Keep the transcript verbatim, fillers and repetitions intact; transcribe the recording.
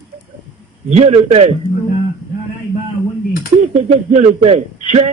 Dieu le Père. Tout ce que Dieu le Père fait.